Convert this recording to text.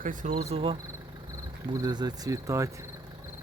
Якась розова буде зацвітати.